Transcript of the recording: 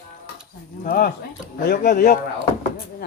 Ah, dayok ka, dayok.